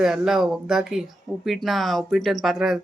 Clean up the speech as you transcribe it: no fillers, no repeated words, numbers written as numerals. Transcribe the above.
ಎಲ್ಲ ಒಗ್ದಾಕಿ ಉಪ್ಪಿಟ್ಟಿನ ಪಾತ್ರೆ.